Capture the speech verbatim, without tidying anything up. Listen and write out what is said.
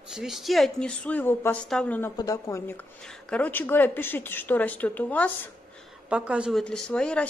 Цвести, отнесу его, поставлю на подоконник. Короче говоря, пишите, что растет у вас, показывают ли свои растения.